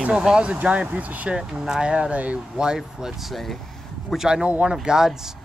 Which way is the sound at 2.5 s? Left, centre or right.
Centre.